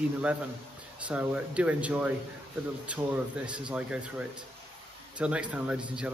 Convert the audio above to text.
1811. So do enjoy the little tour of this as I go through it. Till next time, ladies and gentlemen.